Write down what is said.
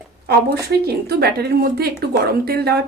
অবশ্যই কিন্তু ব্যাটারের মধ্যে একটু গরম তেল দেওয়ার।